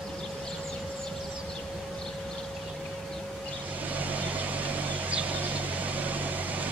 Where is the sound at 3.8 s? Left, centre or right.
Right.